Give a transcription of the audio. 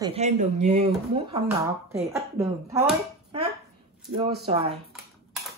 Thì thêm đường nhiều, muốn không ngọt thì ít đường thôi ha. Vô xoài.